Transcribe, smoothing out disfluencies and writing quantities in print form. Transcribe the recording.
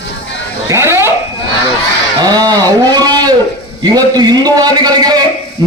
ಯಾರು? ಅವರು ಇವತ್ತು ಹಿಂದೂವಾದಿಗಳಿಗೆ.